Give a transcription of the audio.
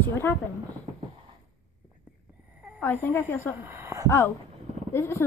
See what happens. Oh, I think I feel something. Oh, this is